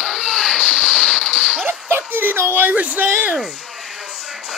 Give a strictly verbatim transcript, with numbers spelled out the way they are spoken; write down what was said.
How the fuck did he know I was there?